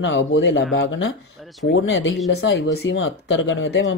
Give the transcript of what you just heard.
අවබෝධය ලබාගෙන පූර්ණ ඇදහිල්ල සහ ඉවසීම අත්කරගනු ඇතැයි මම.